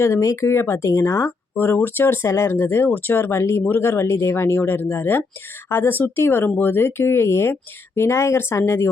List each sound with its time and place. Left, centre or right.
0.0 s speech: left